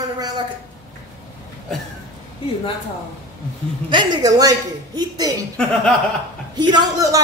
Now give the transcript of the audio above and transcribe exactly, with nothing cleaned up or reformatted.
Around like a... He is not tall. That nigga lanky. He thick. He don't look like.